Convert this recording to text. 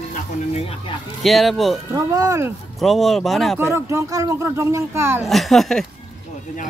Ki ada, Bu. Growol. Growol bahannya apa? Gorok dongkal wong krodong nyengkal.